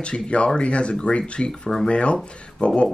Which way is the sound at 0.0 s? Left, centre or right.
Left.